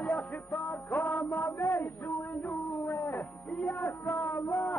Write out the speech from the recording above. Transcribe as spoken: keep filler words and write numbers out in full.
Ja shqiptar ka ma me sulnue, ja.